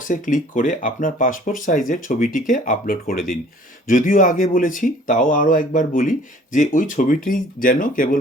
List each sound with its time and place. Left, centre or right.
0.1 s speech: left